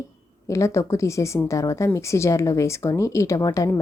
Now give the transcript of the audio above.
ఇలా తొక్కు తీసేసిన తర్వాత మిక్సీ జార్లో వేసుకొని ఈ టమాటాని.